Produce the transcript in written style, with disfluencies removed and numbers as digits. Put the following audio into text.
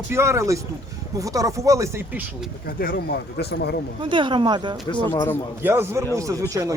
Піарились тут, пофотографувалися і пішли. Так, а де громада? Де сама громада? Ну де громада? Де сама громада? Я звернувся, звичайно.